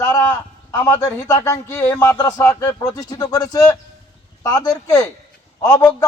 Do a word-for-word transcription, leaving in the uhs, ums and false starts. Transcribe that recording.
যারা আমাদের হিতাকাঙ্ক্ষী এই মাদ্রাসাকে প্রতিষ্ঠিত করেছে তাদেরকে অবজ্ঞা।